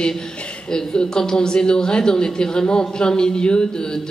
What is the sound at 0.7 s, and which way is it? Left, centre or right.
Speech, centre.